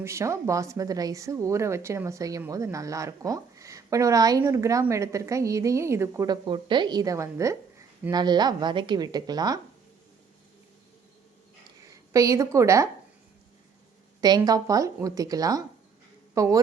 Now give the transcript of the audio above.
நிமிஷம் பாஸ்மதி ரைஸு ஊற வச்சு நம்ம செய்யும் போது நல்லாயிருக்கும். இப்போ ஒரு 500 கிராம் எடுத்திருக்கேன். இதையும் இது கூட போட்டு இதை வந்து நல்லா வதக்கி விட்டுக்கலாம். இப்போ இது கூட தேங்காய் பால் ஊற்றிக்கலாம். இப்போ